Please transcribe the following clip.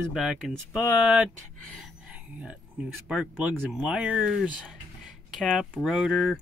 Back in spot. Got new spark plugs and wires, cap, rotor.